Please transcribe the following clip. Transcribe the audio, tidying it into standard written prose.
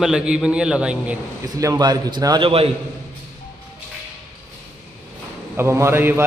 लगी भी नहीं है, लगाएंगे, इसलिए हम वायर खींच रहे हैं। आ जाओ भाई। अब हमारा ये वायर।